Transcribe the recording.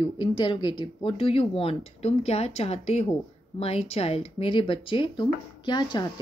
Interrogative, what do you want, तुम क्या चाहते हो। My child, मेरे बच्चे तुम क्या चाहते।